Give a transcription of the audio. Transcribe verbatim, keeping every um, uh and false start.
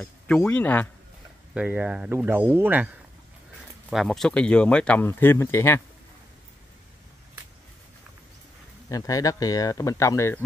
Chuối nè, rồi đu đủ nè, và một số cây dừa mới trồng thêm anh chị ha. Em thấy đất thì ở bên trong đây.